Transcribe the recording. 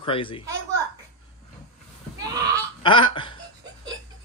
Crazy. Hey, look. Ah.